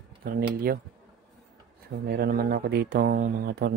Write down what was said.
Tornilyo. So meron naman ako dito mga tornilyo.